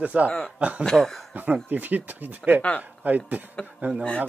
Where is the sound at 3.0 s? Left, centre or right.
Right.